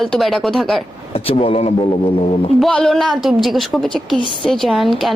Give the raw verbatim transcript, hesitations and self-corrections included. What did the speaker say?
ফালতু বেটা কোথাকার। আচ্ছা বলো না, বলো বলো বলো। বলো না, তুমি জিজ্ঞেস করবে যে কিসে যান কেন।